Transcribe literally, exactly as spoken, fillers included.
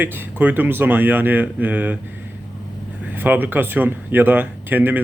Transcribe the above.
Koyduğumuz zaman yani e, fabrikasyon ya da kendimiz.